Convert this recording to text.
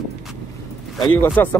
Lakini kwa sasa.